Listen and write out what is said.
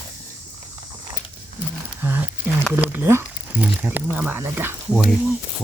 หาย่างไปหลุดเลยเนาะ นี่ครับ ถึงเมื่อบานนะจ๊ะ โอ้ย